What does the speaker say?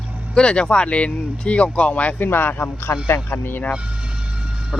ก็เดี๋ยวจะฟาดเลนที่กองๆไว้ขึ้นมาทำคันแต่งคันนี้นะครับ